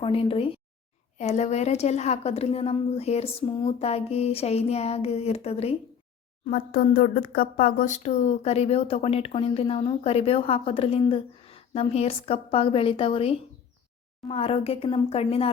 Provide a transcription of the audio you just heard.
ಕೊಂಡೀನಿ ರೀ. Aloe vera gel ಹಾಕೋದ್ರಿಂದ ನಮ್ಮ ಹೇರ್ ಸ್ಮೂತಾಗಿ ಶೈನಿ ಆಗಿ ಇರ್ತದೆ ರೀ. ಮತ್ತೊಂದು ದೊಡ್ಡದು ಕಪ್ ಆಗೋಷ್ಟು ಕರಿಬೇವು ತೊಗೊಂಡು ಇಟ್ಕೊಂಡಿನಿ ರೀ ನಾನು. ಕರಿಬೇವು ಹಾಕೋದ್ರಲಿಂದ ನಮ್ಮ ಹೇರ್ಸ್ ಕಪ್ಪಾಗಿ ಬೆಳಿತಾವೆ ರೀ. ನಮ್ಮ ಆರೋಗ್ಯಕ್ಕೆ, ನಮ್ಮ ಕಣ್ಣಿನ.